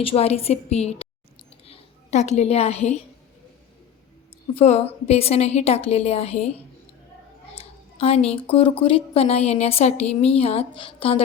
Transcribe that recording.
ज्वारीचे पीठ टाकलेले आहे व बेसनही टाकलेले आहे आणि कुरकुरीतपणा येण्यासाठी मी ह्यात तांदळाचे.